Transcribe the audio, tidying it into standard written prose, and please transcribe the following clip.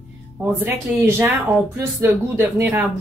On dirait que les gens ont plus le goût de venir en